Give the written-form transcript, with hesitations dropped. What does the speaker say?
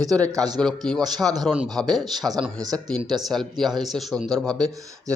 ভিতরে কাজগুলো কি অসাধারণভাবে সাজানো হয়েছে। তিনটা সেলফ দেওয়া হয়েছে সুন্দরভাবে। যে।